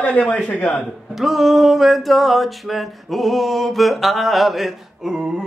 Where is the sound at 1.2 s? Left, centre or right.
Centre.